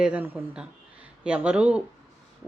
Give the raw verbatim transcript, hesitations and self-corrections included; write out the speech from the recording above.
లేదనుకుంటా. ఎవరూ.